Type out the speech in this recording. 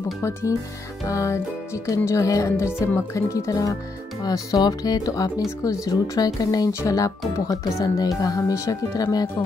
बहुत ही चिकन जो है अंदर से मक्खन की तरह सॉफ्ट है। तो आपने इसको ज़रूर ट्राई करना है, इंशाल्लाह आपको बहुत पसंद आएगा। हमेशा की तरह मैं।